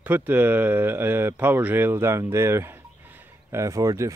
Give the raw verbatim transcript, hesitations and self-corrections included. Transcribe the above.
Put the uh, power rail down there uh, for the,